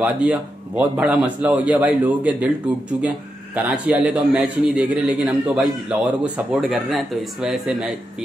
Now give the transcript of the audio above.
दिया। बहुत बड़ा मसला हो गया भाई, लोगों के दिल टूट चुके हैं। कराची वाले तो हम मैच ही नहीं देख रहे, लेकिन हम तो भाई लाहौर को सपोर्ट कर रहे हैं, तो इस वजह से मैं।